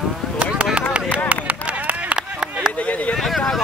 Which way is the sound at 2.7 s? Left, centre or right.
Left.